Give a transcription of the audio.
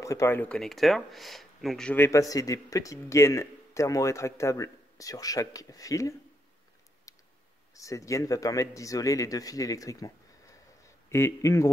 Préparer le connecteur. Donc je vais passer des petites gaines thermorétractables sur chaque fil. Cette gaine va permettre d'isoler les deux fils électriquement. Et une grosse